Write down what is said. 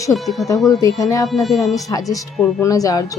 সত্যি কথা বলতে এখানে আপনাদের আমি সাজেস্ট করব না যাওয়ার জন্য।